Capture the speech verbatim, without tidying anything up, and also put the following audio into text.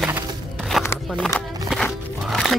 Apa nih? Wah.